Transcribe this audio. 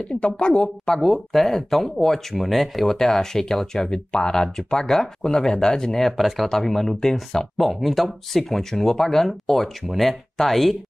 Então pagou, né? Então ótimo, né? Eu até achei que ela tinha parado de pagar, quando na verdade, né, parece que ela estava em manutenção. Bom, então se continua pagando, ótimo, né? Tá aí.